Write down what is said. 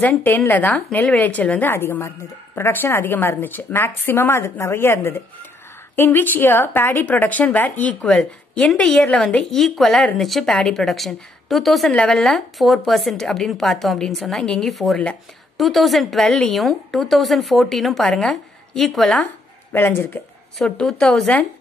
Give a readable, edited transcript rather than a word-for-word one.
10ல தான் நெல் விளைச்சல் வந்து அதிகமாக இருந்தது, ப்ரொடக்ஷன் அதிகமாக இருந்துச்சு, மேக்ஸிமமாக அது நிறைய இருந்தது. In which year paddy production were equal? எந்த இயர்ல வந்து ஈக்குவலாக இருந்துச்சு பேடி ப்ரொடக்ஷன்? 2011 4% அப்படின்னு பார்த்தோம் அப்படின்னு சொன்னால் இங்கே எங்கேயும் 4 இல்லை. 2012லையும் 2014 பாருங்க ஈக்குவலாக விளைஞ்சிருக்கு. ஸோ 2000.